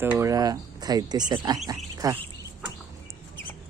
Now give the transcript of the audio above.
তো ওরা খাইতেছে, খা।